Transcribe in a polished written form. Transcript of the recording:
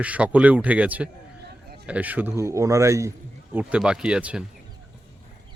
সকলে উঠে গেছে, শুধু ওনারাই উঠতে বাকি আছেন।